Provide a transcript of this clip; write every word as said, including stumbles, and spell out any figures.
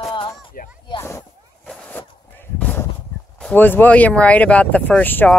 Yeah. Yeah. Was William right about the first jaw?